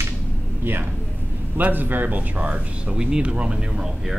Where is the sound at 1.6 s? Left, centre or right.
Right; by 4.2 s centre.